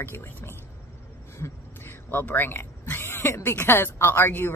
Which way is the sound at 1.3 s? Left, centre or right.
Left.